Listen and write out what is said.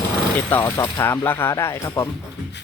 ติดต่อสอบถามราคาได้ครับผม